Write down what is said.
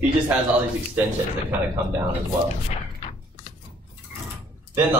He just has all these extensions that kind of come down as well. Then the